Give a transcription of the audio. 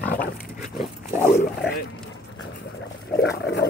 Okay.